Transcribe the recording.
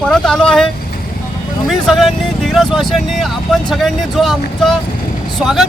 परत आलो आहे. तुम्ही सगळ्यांनी, दिग्रसवासियांनी, आपण सगळ्यांनी जो आमचा स्वागत.